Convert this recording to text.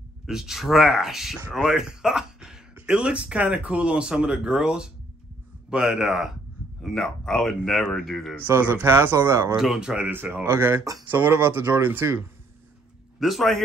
It's trash. Like, it looks kind of cool on some of the girls, but no, I would never do this. So it's a pass on that one. Don't try this at home. Okay. So what about the Jordan 2? This right here.